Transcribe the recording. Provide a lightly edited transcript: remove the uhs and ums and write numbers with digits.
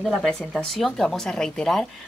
La presentación que vamos a reiterar.